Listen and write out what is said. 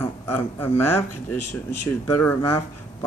A math condition, and she was better at math.